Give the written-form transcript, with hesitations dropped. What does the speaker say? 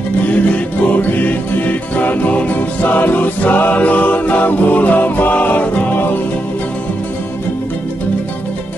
Ivi ko Viti ka nomu salusalu na bula marau.